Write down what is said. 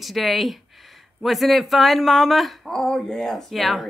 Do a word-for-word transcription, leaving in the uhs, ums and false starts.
Today. Wasn't it fun, Mama? Oh, yes. Yeah. Very.